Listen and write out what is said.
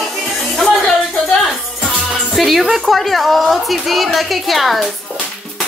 Come on, Jericho, dance. Did you record your OOTD? Look at Kiara's.